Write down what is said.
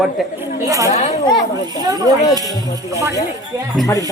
போட்டேன்.